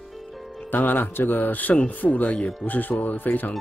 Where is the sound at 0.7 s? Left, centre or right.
Left.